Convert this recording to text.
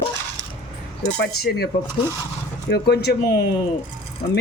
పచ్చిశనగపప్పు, ఇక కొంచెము.